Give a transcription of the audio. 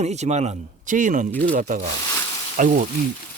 있지만은 저희는 이걸 갖다가 아이고 이.